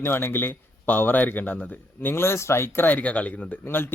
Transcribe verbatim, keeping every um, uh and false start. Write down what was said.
വേണമെങ്കിൽ പവർ ആയിരിക്കും ഉണ്ടാകുന്നത്. നിങ്ങൾ സ്ട്രൈക്കർ ആയിരിക്കാം കളിക്കുന്നത്. നിങ്ങൾ.